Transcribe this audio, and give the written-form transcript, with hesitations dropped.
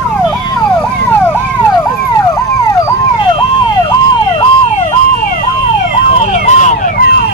बहुत लंबा जाम है।